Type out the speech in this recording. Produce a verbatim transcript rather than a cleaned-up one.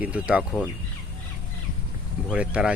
কিন্তু তখন ভোরের তারা।